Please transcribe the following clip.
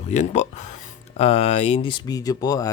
Yan po. In this video po,